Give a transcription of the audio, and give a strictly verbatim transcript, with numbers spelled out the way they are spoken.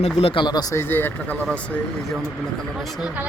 অনেকগুলো কালার আছে, এই যে একটা কালার আছে, এই যে অনেকগুলো কালার আছে।